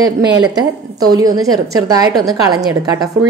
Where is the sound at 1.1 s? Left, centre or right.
Centre.